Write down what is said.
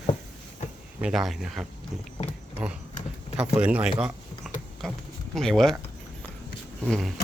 ไม่ได้นะครับ อ๋อ ถ้าฝืนหน่อยก็ ไม่ work